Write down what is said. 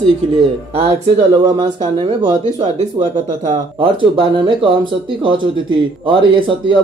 सीख लिए। आग से जला हुआ मांस खाने में बहुत ही स्वादिष्ट हुआ करता था और चुबाने में कम शक्ति खर्च होती थी और ये शक्ति।